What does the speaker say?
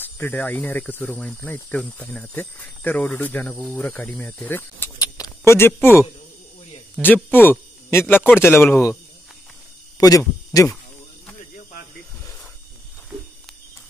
5:30ಕ್ಕೆ ಶುರು ಮಾಯಿಂತನ ಇತ್ತೆ ಒಂದು ಪೈನಾತೆ ಇತ್ತೆ ರೋಡ್ ಜನ ಪೂರ ಕಡಿಮೆ ಆತೇರು. ಪೋ ಜೆಪ್ಪು ಜೆಪ್ಪು ನೀ ಲಕ್ಕೋಡ್ಚಲ್ಲ ಬಲ್ಪ ಪೋ ಜೆಪ್ಪು ಜೆಪ್ಪು.